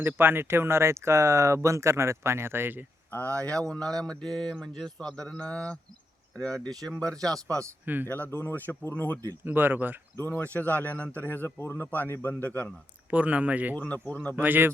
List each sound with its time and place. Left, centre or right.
0.0 s speech: right
3.1 s speech: left
3.3 s speech: centre
8.0 s a man's voice: left
9.4 s speech: right
10.2 s a man's voice: left
13.1 s speech: centre
13.7 s a man's voice: left
14.4 s speech: right